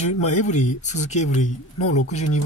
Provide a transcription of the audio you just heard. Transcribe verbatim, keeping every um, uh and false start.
まあ、エブリィ、スズキエブリィのろくじゅうに。